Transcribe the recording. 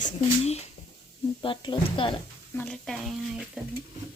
వేసుకుని బట్టలు ఉతకాలి, మళ్ళీ టైం అవుతుంది.